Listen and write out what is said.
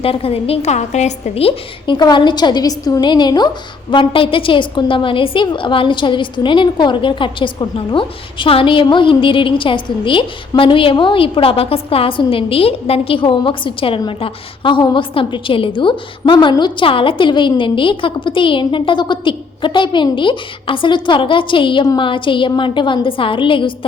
ఉంటారు కదండి, ఇంకా ఆకలేస్తుంది. ఇంకా వాళ్ళని చదివిస్తూనే నేను వంట అయితే చేసుకుందాం అనేసి వాళ్ళని చదివిస్తూనే నేను కూరగాయలు కట్ చేసుకుంటున్నాను. షాను ఏమో హిందీ రీడింగ్ చేస్తుంది, మను ఏమో ఇప్పుడు అబాకస్ క్లాస్ ఉందండి, దానికి హోంవర్క్స్ ఇచ్చారనమాట. ఆ హోంవర్క్స్ కంప్లీట్ చేయలేదు. మా మను చాలా తెలివైందండి. కాకపోతే ఏంటంటే అది ఒక తిక్క టైప్ అండి. అసలు త్వరగా చెయ్యమ్మా చెయ్యమ్మా అంటే 100 సార్లు లెగుస్తుంది.